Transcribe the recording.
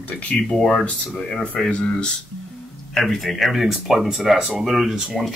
The keyboards to the interfaces, everything's plugged into that. So literally just one